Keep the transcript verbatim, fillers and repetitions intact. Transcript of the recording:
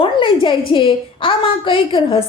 કોણ લઈ જાય છે? આમાં કંઈક રહસ્ય.